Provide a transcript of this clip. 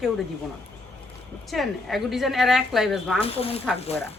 কেউ দিব না, বুঝছেন? এগো ডিজাইন এরা একলাই বেচবো, আনকমন থাকবো এরা।